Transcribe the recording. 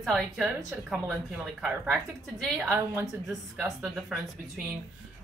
Natalia Kilevich at Cumberland Family Chiropractic. Today I want to discuss the difference between